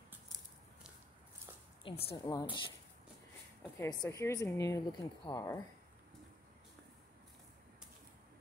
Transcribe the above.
Instant lunch. Okay, so here's a new looking car.